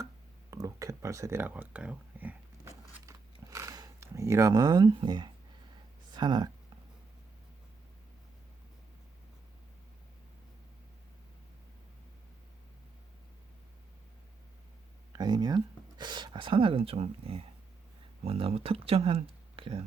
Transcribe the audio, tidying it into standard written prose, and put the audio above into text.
로켓 발사대라고 할까요? 예. 이름은 예, 산악 아니면 산악은 좀 예, 뭐 너무 특정한 그런.